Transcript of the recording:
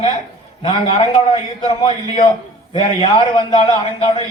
நாங்க அறங்காவலர் இருக்கிறோமோ இல்லையோ, வேற யாரு வந்தாலும் அறங்காவலர்.